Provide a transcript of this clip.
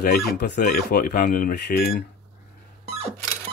You can put 30 or 40 pounds in the machine.